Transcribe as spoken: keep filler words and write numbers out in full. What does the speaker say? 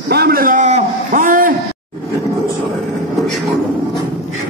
मिलेगा। बाय।